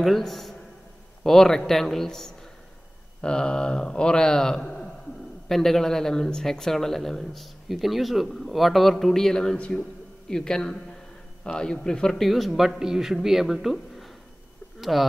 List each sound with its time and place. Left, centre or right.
0.0 s a man's voice: centre